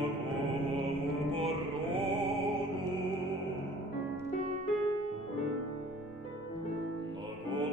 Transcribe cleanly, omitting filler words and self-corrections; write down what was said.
Знакомому порогу.